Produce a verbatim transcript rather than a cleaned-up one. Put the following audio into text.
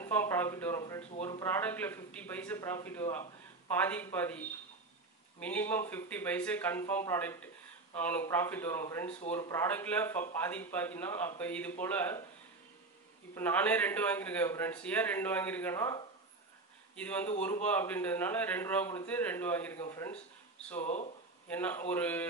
Confirm profit வரும் friends. ஒரு ப்ராடக்ட்டில் fifty பைசா profit, பாதிக்கு பாதி minimum fifty paisa confirm product அவனுக்கு ப்ராஃபிட் வரும் ஃப்ரெண்ட்ஸ். ஒரு ப்ராடக்ட்டில் பாதிக்கு பாதினா அப்போ இது போல் இப்போ நானே ரெண்டு வாங்கியிருக்கேன் ஃப்ரெண்ட்ஸ். ஏன் ரெண்டு வாங்கியிருக்கேன்னா இது வந்து ஒரு ரூபா அப்படின்றதுனால ரெண்டு ரூபா கொடுத்து ரெண்டு வாங்கியிருக்கேன் ஃப்ரெண்ட்ஸ். ஸோ என்ன ஒரு.